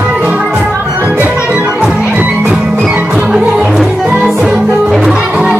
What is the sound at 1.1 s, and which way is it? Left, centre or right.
Music, right.